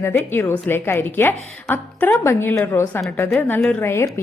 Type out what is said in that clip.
ഈ റോസിലേക്കായിരിക്കുക. അത്ര ഭംഗിയുള്ള റോസാണ് കേട്ടോ അത്. നല്ലൊരു റെയർ.